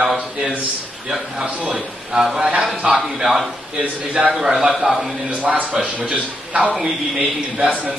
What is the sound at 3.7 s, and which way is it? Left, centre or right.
Speech, right.